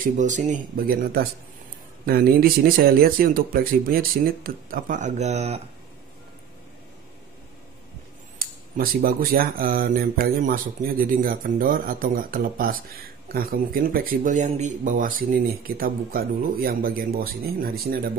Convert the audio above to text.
Fleksibel sini bagian atas. Nah, ini di sini saya lihat sih untuk fleksibelnya di sini agak masih bagus ya, nempelnya masuknya, jadi nggak kendor atau nggak terlepas. Nah, kemungkinan fleksibel yang di bawah sini nih, kita buka dulu yang bagian bawah sini. Nah, di sini ada.